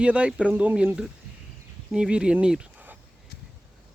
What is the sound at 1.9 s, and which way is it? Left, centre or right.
Speech, centre.